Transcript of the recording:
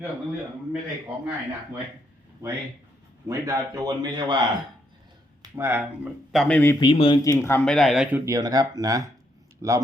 เรื่องทั้งเรื่องมันไม่ได้ของง่ายนะหวยดาวโจรไม่ใช่ว่า ถ้าไม่มีฝีมือจริงทำไม่ได้นะชุดเดียวนะครับนะ เรา